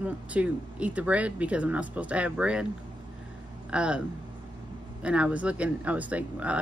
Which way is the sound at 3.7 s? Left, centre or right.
Centre.